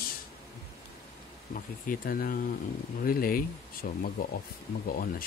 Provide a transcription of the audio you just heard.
Makikita ng relay, so mag-off, mag-on na siya.